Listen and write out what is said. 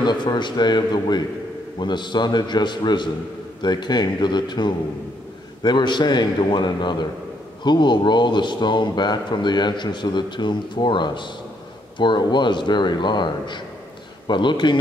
On the first day of the week, when the sun had just risen, they came to the tomb. They were saying to one another, "Who will roll the stone back from the entrance of the tomb for us?" For it was very large. But looking